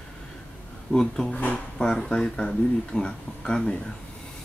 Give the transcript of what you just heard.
Untuk partai tadi di tengah pekan ya.